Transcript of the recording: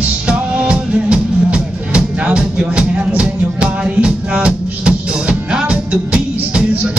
Stolen. Now that your hands and your body clutch the soil. Now that the beast is